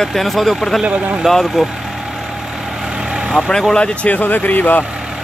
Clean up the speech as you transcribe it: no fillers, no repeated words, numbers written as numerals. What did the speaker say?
300 دے اپر تھلے وزن ہوندا اوہدے کول۔ اپنے کول اج 600 دے قریب آ۔